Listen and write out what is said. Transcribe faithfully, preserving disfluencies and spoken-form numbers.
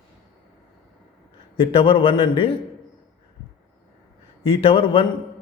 ఇది tower one అండి. ఈ టవర్ వన్.